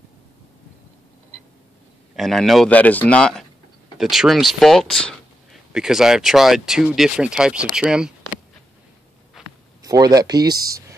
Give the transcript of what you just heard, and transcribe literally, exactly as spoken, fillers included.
And I know that is not the trim's fault, because I have tried two different types of trim for that piece.